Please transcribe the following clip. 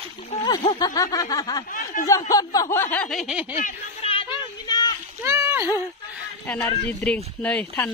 जगत बावारि energy drink नै।